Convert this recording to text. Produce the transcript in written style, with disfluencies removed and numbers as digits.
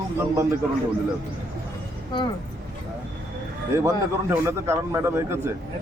बंद करून ठेवलेलं होतं. हे बंद करून ठेवण्याचं कारण मॅडम एकच आहे.